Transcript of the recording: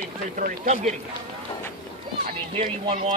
2, 3. Come get him. I didn't hear you, 1-1.